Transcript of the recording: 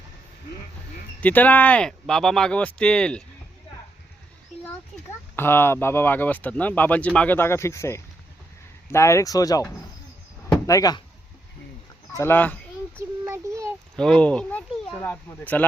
तिथं नाही, बाबा मागं बसतील. हा, बाबा मागं बसतात ना, बाबांची मागं जागा फिक्स आहे. डायरेक्ट सो जाओ, नाही का? चला. हो. चला.